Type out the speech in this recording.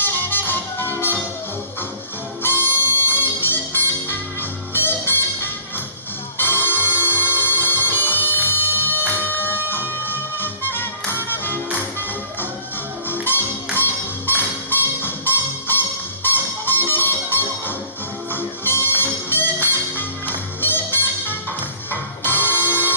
(no speech)